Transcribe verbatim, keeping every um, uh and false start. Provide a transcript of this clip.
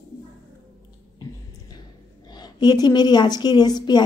ये थी मेरी आज की रेसिपी।